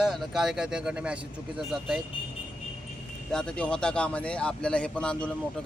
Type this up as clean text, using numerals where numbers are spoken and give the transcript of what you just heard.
कार्यकर्त्यांकडनं मी अशी चुकीचं जात आहेत. तर आता ते होता कामा नये. आपल्याला हे पण आंदोलन मोठं.